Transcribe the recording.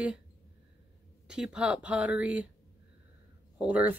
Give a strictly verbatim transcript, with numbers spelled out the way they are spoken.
Teapot pottery holder.